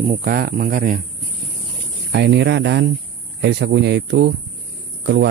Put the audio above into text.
Muka manggarnya. Air nira dan air sagunya itu keluar.